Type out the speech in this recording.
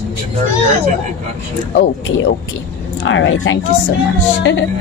In the years, I did not sure. Okay. All right, thank you so much.